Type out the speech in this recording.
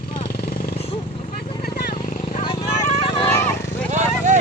Ah.